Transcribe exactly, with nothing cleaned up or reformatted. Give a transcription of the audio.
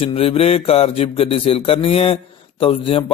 مشینری ویرے، کار، جیپ، گڈی سیل کرنی ہے تاں اس دیاں۔